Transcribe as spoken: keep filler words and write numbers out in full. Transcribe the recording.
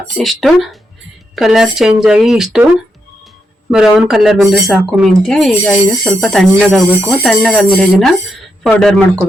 ಇಷ್ಟು colour change ಆಗಿ ಇಷ್ಟು ಬ್ರೌನ್ ಕಲರ್ ಬಂದರೆ ಸಾಕು ಮೆಂತ್ಯ. ಈಗ ಇದು ಸ್ವಲ್ಪ ತಣ್ಣಗಾಗಬೇಕು. ತಣ್ಣಗಾದ್ಮೇಲೆ ಇದನ್ನು ಪೌಡರ್ ಮಾಡ್ಕೋಬೇಕು.